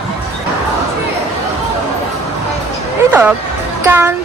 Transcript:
呢度有間。